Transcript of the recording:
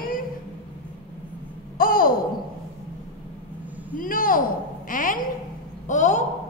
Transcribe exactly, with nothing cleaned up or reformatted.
O, no, N O.